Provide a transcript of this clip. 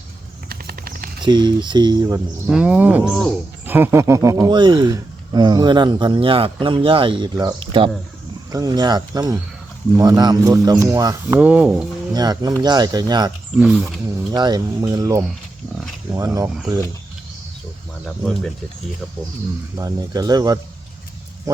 44 วันนี้ โอ้ โอ้ย เออ มื้อนั้นพันยากนำยายอีกแล้ว ครับ ทั้งยากนำหม้อน้ำรถกะฮั่ว โอ้ ยากนำยายก็ยาก ยายมื่นล้ม หัวนอกพื้น สุขมารับรวยเป็นเศรษฐีครับผม บาดนี้ก็เลยว่า